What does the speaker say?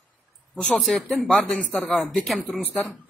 Ошол себептен баардыгыңыздарга бекем туруңуздар.